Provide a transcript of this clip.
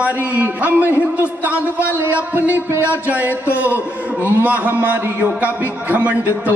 हम हिंदुस्तान वाले अपनी पे आ जाए तो महामारियों का भी घमंड तो।